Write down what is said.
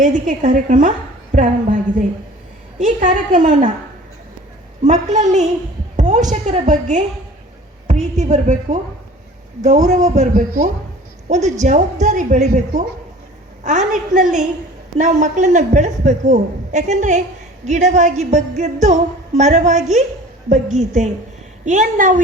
ವೇದಿಕೆ ಕಾರ್ಯಕ್ರಮ ಪ್ರಾರಂಭ ಆಗಿದೆ. ಈ ಕಾರ್ಯಕ್ರಮವನ್ನು ಮಕ್ಕಳಲ್ಲಿ ಪೋಷಕರ ಬಗ್ಗೆ ಪ್ರೀತಿ ಬರಬೇಕು, ಗೌರವ ಬರಬೇಕು, ಒಂದು ಜವಾಬ್ದಾರಿ ಬೆಳಿಬೇಕು. ಆ ನಿಟ್ಟಿನಲ್ಲಿ ನಾವು ಮಕ್ಕಳನ್ನು ಬೆಳೆಸಬೇಕು. ಯಾಕಂದರೆ ಗಿಡವಾಗಿ ಬಗ್ಗದ್ದು ಮರವಾಗಿ ಬಗ್ಗೀತೆ. ಏನು ನಾವು.